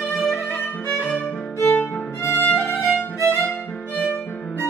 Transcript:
(no speech)